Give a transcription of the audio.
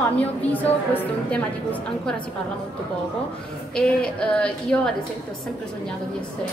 A mio avviso questo è un tema di cui ancora si parla molto poco e io ad esempio ho sempre sognato di essere